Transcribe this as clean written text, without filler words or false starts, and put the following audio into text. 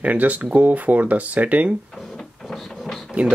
And just go for the setting. In the